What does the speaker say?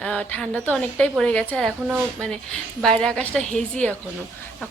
ঠান্ডা তো অনেকটাই পড়ে গেছে, আর এখনও মানে বাইরে আকাশটা হেজি এখনও।